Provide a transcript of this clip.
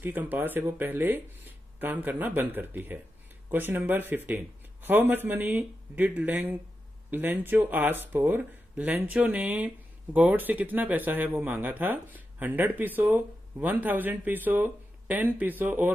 की कंपास है वो पहले काम करना बंद करती है। Question number 15, how much money did Lencho ask for? Lencho ने गॉड से कितना पैसा है वो मांगा था? 100 पीसो, 1000 पीसो, 10 पीसो और